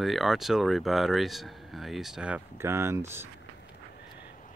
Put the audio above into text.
The artillery batteries. I used to have guns.